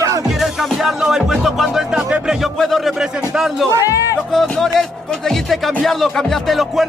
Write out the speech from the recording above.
Tú quieres cambiarlo, el puesto cuando estás depre, yo puedo representarlo. Los colores, conseguiste cambiarlo, cambiaste los cuernos.